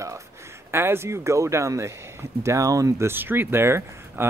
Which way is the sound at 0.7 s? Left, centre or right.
Right.